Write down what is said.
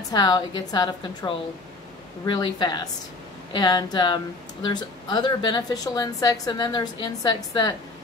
That's how it gets out of control really fast. And there's other beneficial insects, and then there's insects that